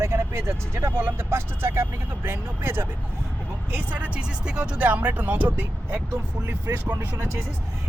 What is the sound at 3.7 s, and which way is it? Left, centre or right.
Speech, right.